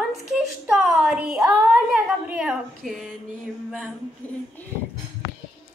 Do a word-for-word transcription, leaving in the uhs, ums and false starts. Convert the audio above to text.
Onde que story? Olha, Gabriel, que animal.